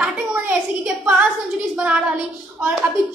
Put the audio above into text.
Batting उन्होंने ऐसे की कि 5 सेंचुरीज बना डाली और अभी।